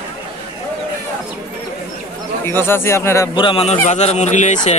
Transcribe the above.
কি কথা আছে আপনারা বুড়া মানুষ বাজারে মুরগি লইছে?